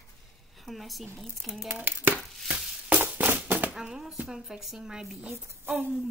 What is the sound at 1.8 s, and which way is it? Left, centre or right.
Speech, right.